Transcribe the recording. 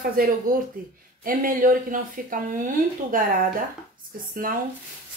Fazer iogurte é melhor que não fica muito garada, porque senão.